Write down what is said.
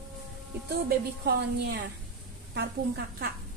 Itu baby cologne-nya, parfum kakak.